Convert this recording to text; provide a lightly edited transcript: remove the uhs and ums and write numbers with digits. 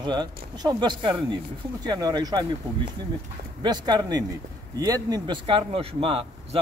Są bezkarnymi, funkcjonariuszami publicznymi bezkarnymi. Jednym bezkarność ma.